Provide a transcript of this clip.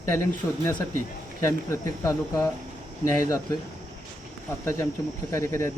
Talent शोधण्यासाठी हे आम्ही प्रत्येक तालुका न्याय जातो आहे. आत्ताचे आमचे मुख्य कार्यकारी.